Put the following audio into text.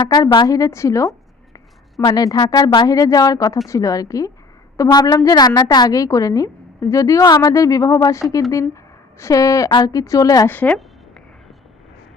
ঢাকার বাহিরে ছিল, মানে ঢাকার বাহিরে যাওয়ার কথা ছিল আর কি। তো ভাবলাম যে রান্নাটা আগেই করে নিই, যদিও আমাদের বিবাহবার্ষিকীর দিন সে আর কি চলে আসে।